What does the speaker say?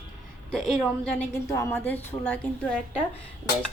তো এই রমজানে কিন্তু আমাদের ছোলা কিন্তু একটা বেস্ট।